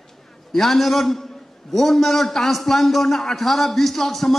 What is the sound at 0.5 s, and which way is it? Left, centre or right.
A man's voice, centre.